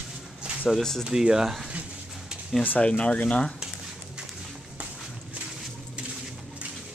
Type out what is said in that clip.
So this is the inside of Nargana.